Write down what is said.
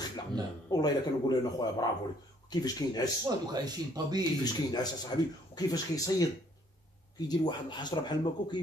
لا والله الا كنقول أنا خويا برافو لك، كيفاش كينعس. وهذوك عايشين طبيعي. كيفاش كينعس اصاحبي، وكيفاش كيصيد، كيدير واحد الحشرة بحال ماكو.